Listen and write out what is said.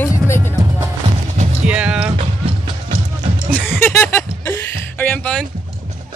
She's making a vlog. Yeah. Are you having fun?